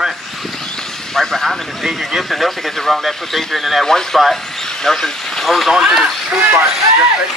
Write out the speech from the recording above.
Right behind him is Adrian Gibson. Nelson gets it wrong. That puts Adrian in that one spot. Nelson holds on to the two spot.